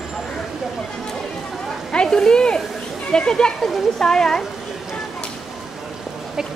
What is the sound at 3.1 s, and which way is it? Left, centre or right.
Speech, centre.